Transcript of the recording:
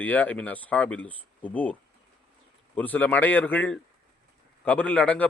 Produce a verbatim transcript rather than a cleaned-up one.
மின் அஸ்ஹாபில் குபூர். ஒரு சில மடையர்கள் கபரில் அடங்க.